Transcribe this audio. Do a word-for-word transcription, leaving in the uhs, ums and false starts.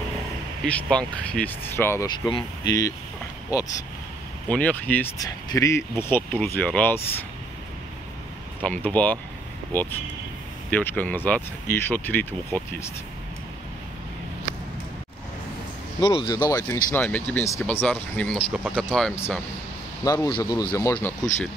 Ишбанк есть рядышком. И вот у них есть три выход, друзья. Раз, там два, вот девочка назад, и еще три выход есть. Друзья, давайте начинаем Эгибинский базар, немножко покатаемся. Наружу, друзья, можно кушать.